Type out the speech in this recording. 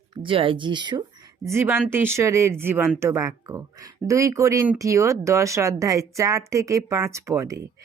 জয় যিশু। জীবন্ত ঈশ্বরের জীবন্ত বাক্য 2 করিন্থীয় 10 অধ্যায় 4 থেকে 5 পদে।